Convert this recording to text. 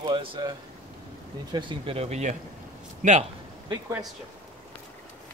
Was an interesting bit over here. Now, big question.